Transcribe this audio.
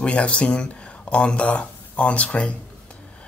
We have seen on the on screen.